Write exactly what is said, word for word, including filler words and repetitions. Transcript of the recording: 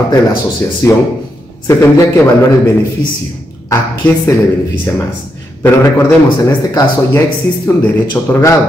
De la asociación, se tendría que evaluar el beneficio, a qué se le beneficia más. Pero recordemos, en este caso ya existe un derecho otorgado.